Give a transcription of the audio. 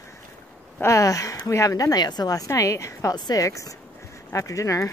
We haven't done that yet. So last night, about 6, after dinner,